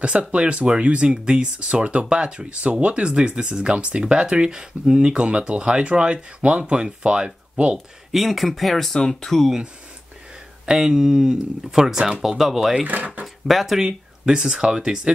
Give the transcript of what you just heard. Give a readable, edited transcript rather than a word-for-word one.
Cassette players were using this sort of battery. So what is this? This is Gumstix battery, nickel metal hydride, 1.5 volt. In comparison to, for example, AA battery, this is how it is.